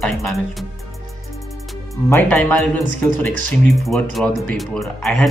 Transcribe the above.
Time management. My time management skills were extremely poor throughout the paper. I had